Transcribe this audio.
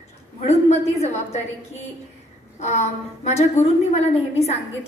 म्हणून मग ती जबाबदारी की माझ्या गुरूंनी मला नेहमी सांगितलं.